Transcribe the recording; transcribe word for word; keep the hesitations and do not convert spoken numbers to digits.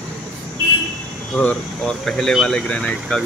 और और पहले वाले ग्रेनाइट का भी।